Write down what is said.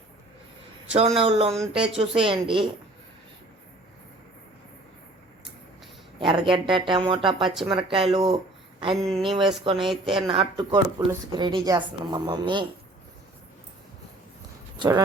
చూడని వాళ్ళు ఉంటే చూసేయండి. ఎర్రగడ్డ, టమోటా, పచ్చిమిరపకాయలు అన్నీ వేసుకొని అయితే నాటుకోడి పులుసుకి రెడీ చేస్తుంది మా మమ్మీ. చూడండి.